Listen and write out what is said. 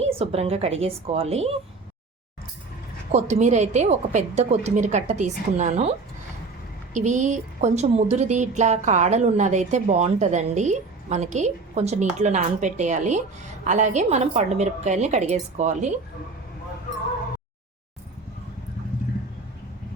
శుభ్రంగా కడిగేసుకోవాలి. కొత్తిమీర అయితే ఒక పెద్ద కొత్తిమీర కట్ట తీసుకున్నాను. ఇవి కొంచెం ముదురుది ఇట్లా కాడలు ఉన్నదైతే బాగుంటుందండి. మనకి కొంచెం నీటిలో నానపెట్టేయాలి. అలాగే మనం పండు మిరపకాయల్ని కడిగేసుకోవాలి.